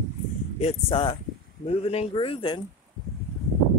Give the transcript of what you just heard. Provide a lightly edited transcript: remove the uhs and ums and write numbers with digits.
It's moving and grooving.